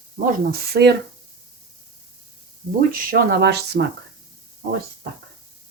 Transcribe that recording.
Можна сир, будь-що на ваш смак. Ось так.